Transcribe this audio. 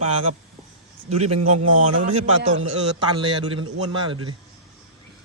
ปลากับ ดูดิเป็นงองอๆนะมันไม่ใช่ปลาตรงนะเออตันเลยอะดูดิมันอ้วนมากเลยดูดิ